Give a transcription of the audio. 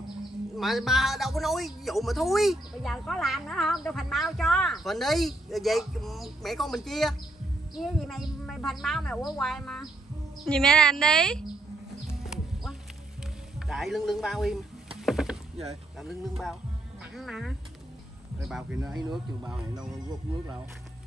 Mà ba đâu có nói vụ mà thôi. Bây giờ có làm nữa không? Tôi phành bao cho. Phần đi, rồi về mẹ con mình chia. Chia gì mày phành bao mày ủa hoài mà. Gì mẹ làm đi. Đại lưng lưng bao im. Gì? Làm lưng lưng bao. Nặng mà. Cái bao kia nó ấy nước chứ bao này đâu có nước đâu.